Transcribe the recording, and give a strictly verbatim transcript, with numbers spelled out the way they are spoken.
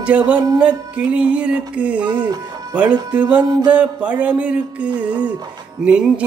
பஞ்சவர்ண கிளி இருக்கு, பழுத்து வந்த பழமிருக்கு, நெஞ்சி.